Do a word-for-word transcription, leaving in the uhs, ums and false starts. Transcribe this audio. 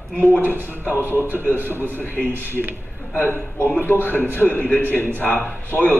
摸就知道说这个是不是黑心。呃，我们都很彻底的检查所有。